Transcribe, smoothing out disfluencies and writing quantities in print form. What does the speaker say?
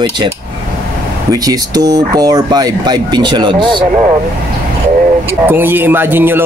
UHF, which is 2, 4, 5, 5 pin siya, Lods. Kung i-imagine nyo,